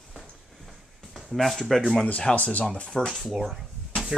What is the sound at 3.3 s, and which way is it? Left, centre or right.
Speech, centre.